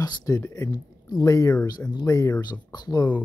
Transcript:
Dusted in layers and layers of clothes.